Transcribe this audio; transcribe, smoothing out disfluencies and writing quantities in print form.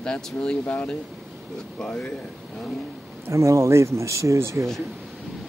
That's really about it. That's about it, huh? Yeah. I'm going to leave my shoes here. Sure.